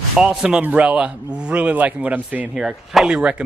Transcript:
Awesome umbrella. Really liking what I'm seeing here. I highly recommend.